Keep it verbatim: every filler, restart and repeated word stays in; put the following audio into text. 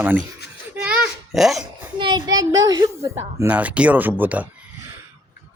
নানি। না। হ্যাঁ। না, এটা একদম সভ্যতা। না, কি ওর সভ্যতা?